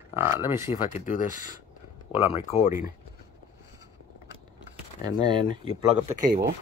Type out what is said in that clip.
Let me see if I could do this while I'm recording. And then you plug up the cable.